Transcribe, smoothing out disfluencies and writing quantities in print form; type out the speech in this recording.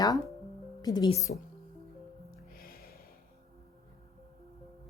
Підвісу.